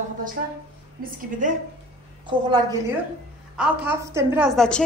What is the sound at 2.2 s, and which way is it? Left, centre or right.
A woman's voice, centre.